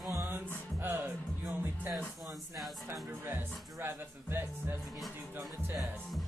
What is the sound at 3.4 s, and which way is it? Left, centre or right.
Speech, right.